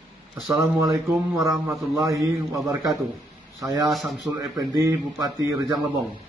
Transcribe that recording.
Assalamualaikum warahmatullahi wabarakatuh. Saya Samsul Effendi, Bupati Rejang Lebong.